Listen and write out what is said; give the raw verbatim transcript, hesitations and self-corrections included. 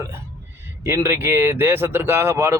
இன்றைக்கு தேசத்திற்காக பாடு.